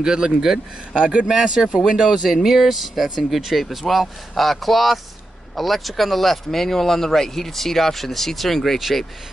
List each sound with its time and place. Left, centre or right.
0.0 s speech: centre